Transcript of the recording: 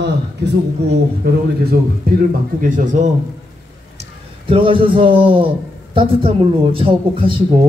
계속 오고 여러분이 계속 비를 맞고 계셔서 들어가셔서 따뜻한 물로 샤워 꼭 하시고.